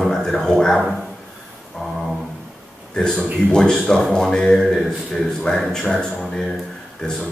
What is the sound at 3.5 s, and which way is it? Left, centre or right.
A man's voice, centre.